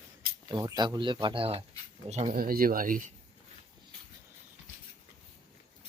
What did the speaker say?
মোড়টা খুললে পাঠায় হয়। ওই সময় যে বাড়ি।